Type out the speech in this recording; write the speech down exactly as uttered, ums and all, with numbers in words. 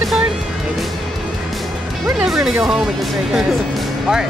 The cards? Maybe. We're never gonna go home at this rate, guys. All right.